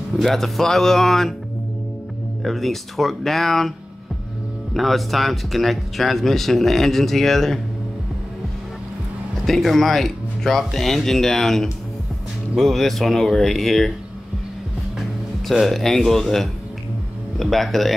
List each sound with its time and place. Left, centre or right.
0.2 s speech: centre
2.4 s speech: centre
4.7 s speech: centre
9.5 s speech: centre
15.6 s speech: centre